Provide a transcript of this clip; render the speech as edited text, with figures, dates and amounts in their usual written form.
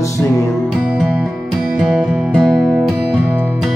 Singing.